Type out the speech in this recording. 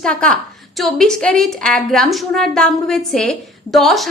টাকা। 24 ক্যারেট 1 গ্রাম সোনার দাম রয়েছে 10।